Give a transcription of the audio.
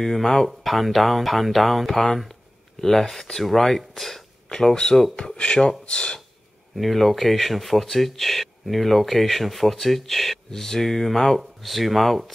Zoom out, pan down, pan down, pan, left to right, close up shots, new location footage, new location footage, zoom out, zoom out.